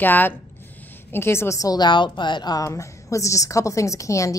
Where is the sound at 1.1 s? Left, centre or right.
Left.